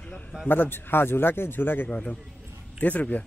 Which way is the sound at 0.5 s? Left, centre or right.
Left.